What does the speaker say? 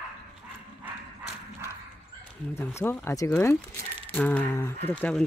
공모장소 아직은 구독자분들.